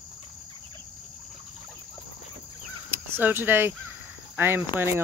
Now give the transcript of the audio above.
So today I am planning